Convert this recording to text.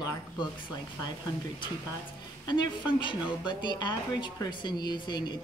Lark books like 500 teapots, and they're functional, but the average person using a